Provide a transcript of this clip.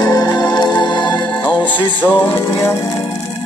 Non si sogna.